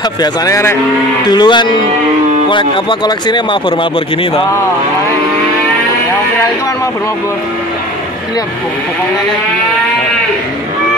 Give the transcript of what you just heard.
Biasanya kan dulu kan koleksi ini Malbor-Malbor gini toh. Oh, yang viral itu kan Malbor-Malbor. Lihat pokoknya kayak gini.